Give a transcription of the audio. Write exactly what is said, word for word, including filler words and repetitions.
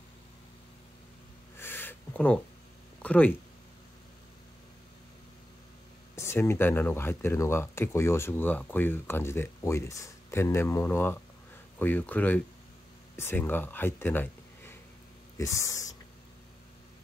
この黒い線みたいなのが入ってるのが結構養殖がこういう感じで多いです。天然物はこういう黒い線が入ってないです。